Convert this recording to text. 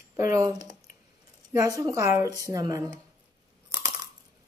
Pero, lasang carrots naman.